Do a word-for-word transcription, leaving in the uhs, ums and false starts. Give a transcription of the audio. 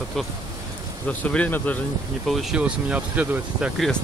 А то за все время даже не получилось у меня обследовать эти окрестности.